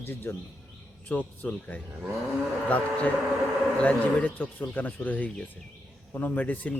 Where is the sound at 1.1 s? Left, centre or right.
Left.